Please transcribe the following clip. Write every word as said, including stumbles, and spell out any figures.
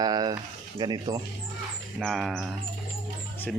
Ganito na.